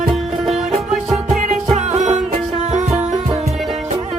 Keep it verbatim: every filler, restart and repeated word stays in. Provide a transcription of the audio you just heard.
করবো সুখের সংসার। আশা।